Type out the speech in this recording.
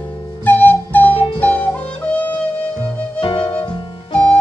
(no speech)